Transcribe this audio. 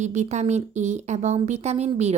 Vitamin E এবং vitamin B.